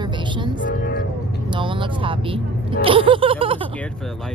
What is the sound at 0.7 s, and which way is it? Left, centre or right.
Speech, left.